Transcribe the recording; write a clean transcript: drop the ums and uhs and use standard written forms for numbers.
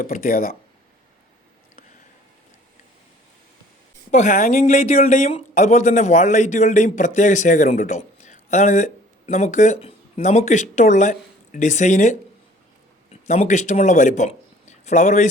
പ്രത്യേകത. ഇപ്പോൾ ഹാങ്ങിങ് ലൈറ്റുകളുടെയും അതുപോലെ തന്നെ വാൾ ലൈറ്റുകളുടെയും പ്രത്യേക ശേഖരമുണ്ട് കേട്ടോ. അതാണിത്. നമുക്കിഷ്ടമുള്ള ഡിസൈന്, നമുക്കിഷ്ടമുള്ള വലിപ്പം, ഫ്ലവർ.